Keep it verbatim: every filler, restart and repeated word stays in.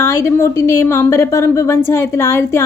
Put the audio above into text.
ആയിരം വോട്ടിന്റെയും അമ്പലപ്പറമ്പ് പഞ്ചായത്തിൽ ആയിരത്തി.